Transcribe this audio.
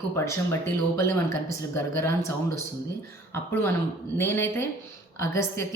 పడిషం బట్టి లోపలనే మనకు కనిపిస్తుంది, గరగరా అని సౌండ్ వస్తుంది. అప్పుడు నేనైతే అగస్త్యకి.